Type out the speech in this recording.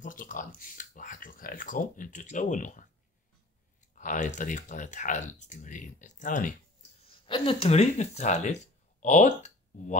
برتقالي. راح اتركها لكم أنتم تلونوها. هاي طريقة حل التمرين الثاني. عندنا التمرين الثالث odd.